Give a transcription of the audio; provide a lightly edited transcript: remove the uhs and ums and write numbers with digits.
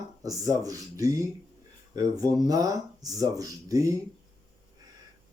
Завжди, вона завжди.